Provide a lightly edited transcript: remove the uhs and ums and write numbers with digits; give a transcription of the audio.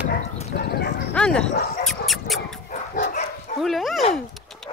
Anda. Hola.